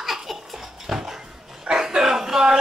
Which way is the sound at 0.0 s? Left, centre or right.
Centre.